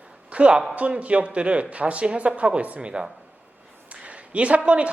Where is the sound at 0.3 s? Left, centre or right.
Right.